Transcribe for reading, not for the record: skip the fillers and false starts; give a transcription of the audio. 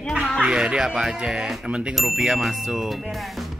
Iya, dia apa aja. Yang penting rupiah masuk.